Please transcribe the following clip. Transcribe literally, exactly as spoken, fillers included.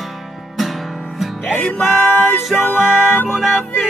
Quem mais eu amo na vida.